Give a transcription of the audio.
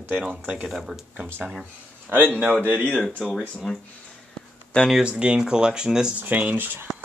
They don't think it ever comes down here. I didn't know it did either until recently. Down here's the game collection. This has changed.